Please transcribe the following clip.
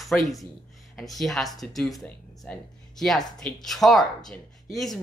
Crazy, and he has to do things, and he has to take charge, and he's